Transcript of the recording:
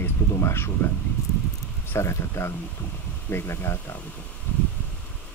Tudomásul venni. Szeretett Elmító végleg eltávozott.